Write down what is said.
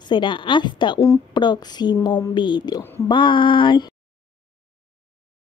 Será hasta un próximo video. Bye.